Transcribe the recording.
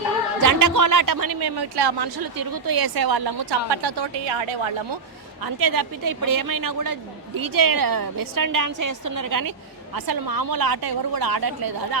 జంట కోలాటం అని మేము ఇట్లా మనుషులు తిరుగుతూ వేసేవాళ్ళము, చప్పట్లతోటి ఆడేవాళ్ళము. అంతే తప్పితే ఇప్పుడు ఏమైనా కూడా DJ western dance వేస్తున్నారు కానీ అసలు మామూలు ఆట ఎవరు కూడా ఆడట్లేదు. అది.